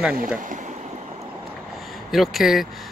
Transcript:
합니다. 이렇게.